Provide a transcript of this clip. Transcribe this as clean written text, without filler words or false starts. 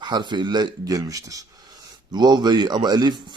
Harfi ille gelmiştir. Vav ve ama elif.